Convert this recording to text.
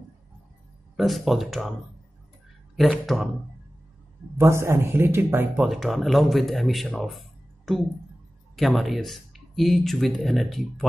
Plus positron electron was annihilated by positron along with emission of two gamma rays, each with energy.